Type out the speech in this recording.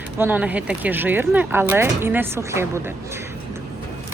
Воно не геть таке жирне, але і не сухе буде.